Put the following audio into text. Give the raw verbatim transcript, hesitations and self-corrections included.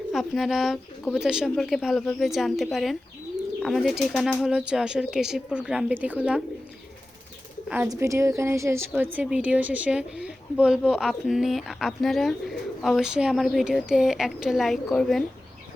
আপনারা কবুতর সম্পর্কে ভালোভাবে জানতে পারেন। আমাদের ঠিকানা হলো যশোর কেশবপুর গ্রাম খোলা। আজ ভিডিও এখানে শেষ করছি। ভিডিও শেষে বলবো, আপনি আপনারা অবশ্যই আমার ভিডিওতে একটা লাইক করবেন।